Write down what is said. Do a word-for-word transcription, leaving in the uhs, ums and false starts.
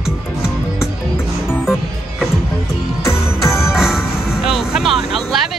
Oh, come on, eleven.